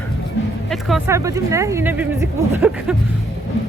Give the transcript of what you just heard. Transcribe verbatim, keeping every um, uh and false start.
Evet, konser buddy'mle yine bir müzik bulduk.